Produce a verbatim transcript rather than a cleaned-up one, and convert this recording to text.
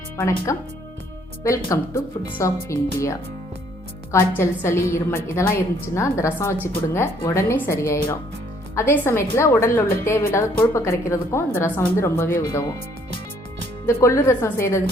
வணக்கம், welcome to Foods of India. காய்ச்சல், சளி, இருமல் இதெல்லாம் இருந்துச்சுன்னா இந்த ரசம் வச்சு கொடுங்க, உடனே சரியாயிரும். அதே சமயத்தில் உடலில் உள்ள தேவையில்லாத கொழுப்பை கரைக்கிறதுக்கும் இந்த ரசம் வந்து ரொம்பவே உதவும். இந்த கொள்ளு ரசம் செய்கிறதுக்கு.